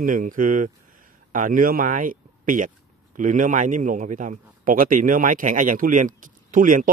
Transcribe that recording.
หนึ่งคือ เนื้อไม้เปียกหรือเนื้อไม้นิ่มลงครับพี่ตั้มปกติเนื้อไม้แข็งไอ้อย่างทุเรียนต้น